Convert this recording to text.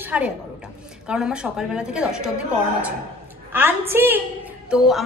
11:30, কারণ আমার সকালবেলা থেকে 10টা অবধি পড়ানো ছিল। আনছি তো।